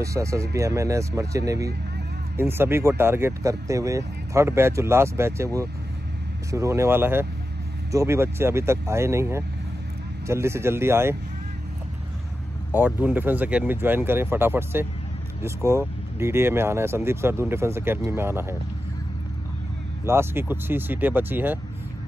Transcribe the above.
SSB, MNS, merchant navy, इन सभी को target करते हुए थर्ड बैच जो लास्ट बैच है वो शुरू होने वाला है। जो भी बच्चे अभी तक आए नहीं हैं जल्दी से जल्दी आए और दून defence academy join करें फटाफट से। जिसको DDA में आना है, Sandeep sir Doon defence academy में आना है। लास्ट की कुछ ही सीटें बची हैं।